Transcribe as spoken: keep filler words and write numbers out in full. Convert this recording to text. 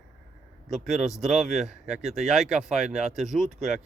Dopiero zdrowie, jakie te jajka fajne, a te żółtko jakie.